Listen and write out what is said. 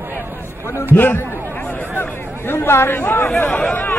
Ye?